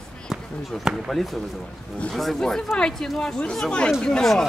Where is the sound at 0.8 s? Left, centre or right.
Centre.